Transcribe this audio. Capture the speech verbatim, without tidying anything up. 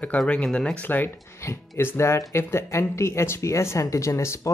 Covering in the next slide is that if the anti-H B S antigen is positive,